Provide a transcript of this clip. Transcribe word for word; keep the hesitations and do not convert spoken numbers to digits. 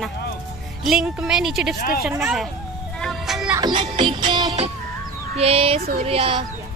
Link में नीचे description में है। ये सूर्या।